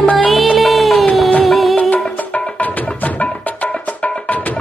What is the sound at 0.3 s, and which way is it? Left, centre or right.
Music, centre.